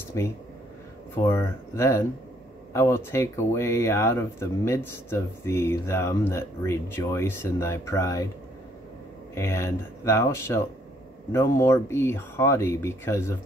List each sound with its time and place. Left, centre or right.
1.1 s speech: centre
9.3 s speech: centre